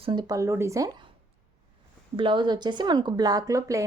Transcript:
వస్తుంది పళ్ళు design. Blouse వచ్చేసి మనకు బ్లాక్లో ప్లెయిన్.